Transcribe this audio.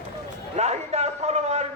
Nahida Sarwar.